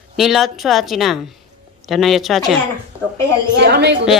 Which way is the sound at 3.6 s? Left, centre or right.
Right.